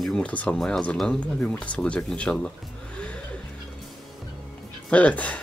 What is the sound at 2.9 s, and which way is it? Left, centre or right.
Music, centre.